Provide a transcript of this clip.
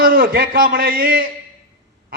ஆதரவு கேட்காமலேயே.